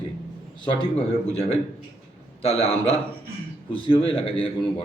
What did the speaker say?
সঠিকভাবে বুঝাবেন, তাহলে আমরা খুশি হবে, এলাকায় যেন কোনো।